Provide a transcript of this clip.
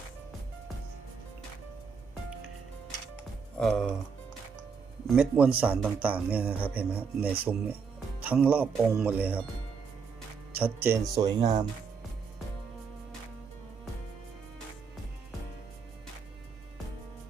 เม็ดมวลสารต่างๆเนี่ยนะครับเห็นไหมครับในซุ้มเนี่ยทั้งรอบองค์หมดเลยครับ ชัดเจนสวยงาม